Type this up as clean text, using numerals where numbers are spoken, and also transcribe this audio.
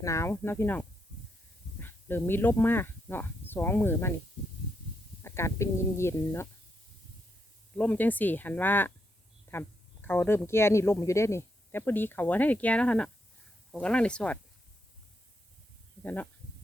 หนาวเนาะพี่น้อง เริ่มมีลมมาเนาะสองมือมานี่ อากาศเป็นเย็นๆเนาะ ลมจังสี่หันว่า ทำเขาเริ่มแก่นี่ลมอยู่ได้นี่ แต่พอดีเขาว่าให้แก่แล้วค่ะเนาะ เขากำลังได้สอด จ้ะเนาะ